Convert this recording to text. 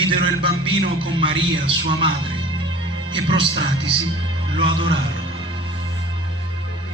Videro il bambino con Maria, sua madre, e prostratisi lo adorarono.